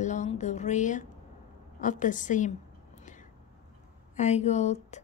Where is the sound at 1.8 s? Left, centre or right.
Left.